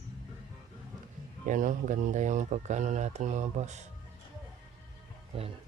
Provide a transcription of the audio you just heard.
Yan o, ganda yung pagkaano natin mga boss. Yan.